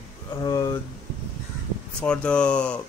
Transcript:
For the